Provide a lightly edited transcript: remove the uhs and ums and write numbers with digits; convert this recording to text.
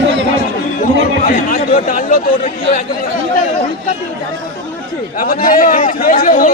টানলো তো ওটা কি?